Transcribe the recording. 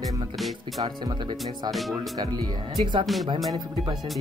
मतलब XP card से मतलब इतने सारे गोल्ड कर लिए हैं। इसी के साथ मेरे भाई मैंने 50%